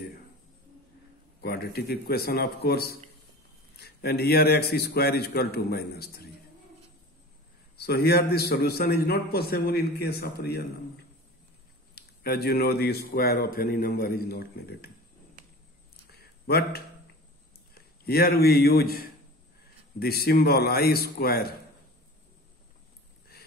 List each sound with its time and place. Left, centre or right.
1.4 s a man's voice: left
7.7 s a man's voice: left
11.9 s a man's voice: left
16.1 s a sound: left
17.7 s a man's voice: left